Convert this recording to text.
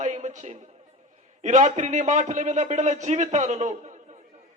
చేయండి. ఈ రాత్రి నీ మాటలు విన్న బిడ్డల జీవితాలలో.